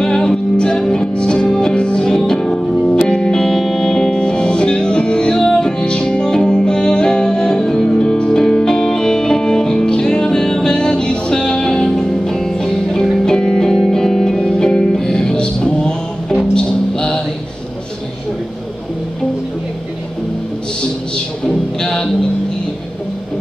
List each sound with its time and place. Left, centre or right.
0.0 s music: centre
21.5 s music: centre